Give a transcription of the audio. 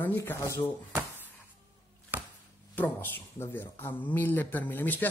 Ogni caso, promosso davvero a 1000 per 1000. Mi spiace.